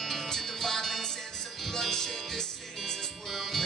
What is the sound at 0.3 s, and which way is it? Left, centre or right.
Music, centre.